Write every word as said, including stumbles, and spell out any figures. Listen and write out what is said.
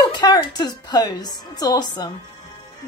Your character's pose. It's awesome.